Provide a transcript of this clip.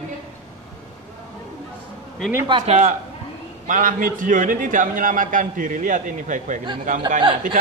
Ini pada malah video ini tidak menyelamatkan diri. Lihat ini baik-baik ini muka-mukanya. Tidak.